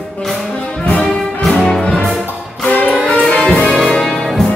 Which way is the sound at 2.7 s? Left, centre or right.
Left.